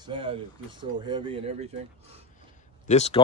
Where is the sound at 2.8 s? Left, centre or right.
Left.